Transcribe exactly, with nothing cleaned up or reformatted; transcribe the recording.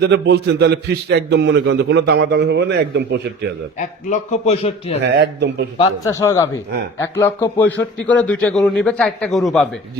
যেটা বলছেন তাহলে ফিসটা একদম মনে করেন যে কোনো দামাদামি হবে না, একদম পঁয়ষট্টি হাজার। এক লক্ষ পঁয়ষট্টি হাজার। হ্যাঁ, একদম পঁয়ষট্টি। বাচ্চা সহ গাভী। হ্যাঁ। এক লক্ষ পঁয়ষট্টি করে দুইটা গরু নিবে, চারটা গরু পাবে।